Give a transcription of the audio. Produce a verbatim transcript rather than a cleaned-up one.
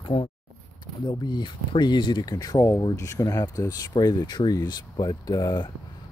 They'll be pretty easy to control. We're just gonna have to spray the trees, but uh,